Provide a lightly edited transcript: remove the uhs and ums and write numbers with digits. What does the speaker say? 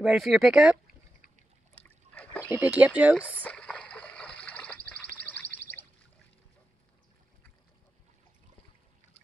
Ready for your pickup? Let me pick you up, Jose.